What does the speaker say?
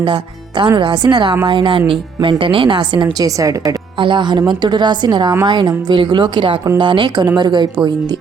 తాను రాసిన రామాయణాన్ని వెంటనే నాశనం చేశాడు. అలా హనుమంతుడు రాసిన రామాయణం వెలుగులోకి రాకుండానే కనుమరుగైపోయింది.